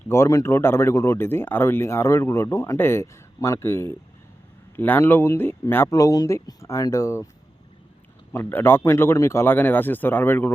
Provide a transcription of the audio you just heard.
Government road, 60 అడుగుల road ఇది. 60 అడుగుల రోడ్డు అంటే మనకి ల్యాండ్లో ఉంది, మ్యాప్లో ఉంది, అండ్ మన డాక్యుమెంట్లో కూడా మీకు అలాగనే రాసిస్తారు. 60 అడుగుల.